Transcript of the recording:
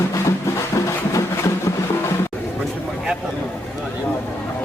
(no speech)